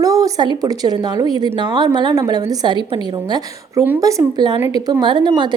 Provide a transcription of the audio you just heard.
சளி பிடிச்சிருந்தாலும் இது நார்மலாக நம்மளை வந்து சரி பண்ணிடுங்க. ரொம்ப சிம்பிளான டிப்பு. மருந்து மாத்திரை.